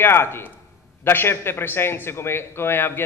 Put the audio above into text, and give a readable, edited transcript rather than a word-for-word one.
Da certe presenze come avviene.